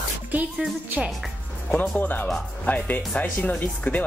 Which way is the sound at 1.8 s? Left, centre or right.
Left.